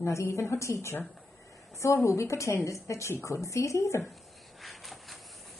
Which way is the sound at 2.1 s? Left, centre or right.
Left.